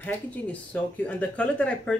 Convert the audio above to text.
Packaging is so cute, and the color that I purchased.